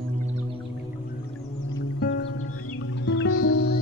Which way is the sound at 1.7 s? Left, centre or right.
Left.